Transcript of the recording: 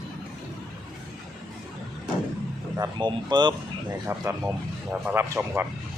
ตัดมุมปุ๊บนี่ครับตัดมุมเดี๋ยวมารับชมก่อน